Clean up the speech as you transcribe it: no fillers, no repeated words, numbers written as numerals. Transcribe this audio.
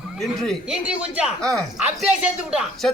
இன்றி. இன்றி குடிச்சான். ஆ. அப்படியே செத்து விட்டான்.